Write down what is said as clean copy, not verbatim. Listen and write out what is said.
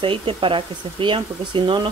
Aceite para que se frían, porque si no, no.